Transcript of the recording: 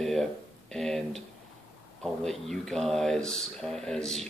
There, and I'll let you guys, as